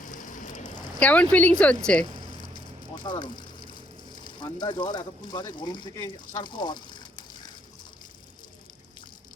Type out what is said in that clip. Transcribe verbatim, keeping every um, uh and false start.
কেমন ফিলিংস হচ্ছে? অসাধারণ ঠান্ডা জল, এতক্ষণ বাদে গরম থেকে আসার পর।